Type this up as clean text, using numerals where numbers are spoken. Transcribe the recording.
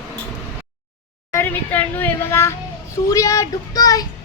तर मित्रांनो, हे बघा, सूर्य डुबतोय.